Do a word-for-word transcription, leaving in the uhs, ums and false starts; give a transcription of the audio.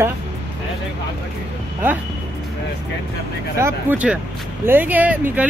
हाँ? स्कैन करने का सब कुछ लेके निकल।